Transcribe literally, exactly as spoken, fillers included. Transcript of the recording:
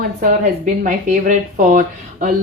Sir has been my favorite for a.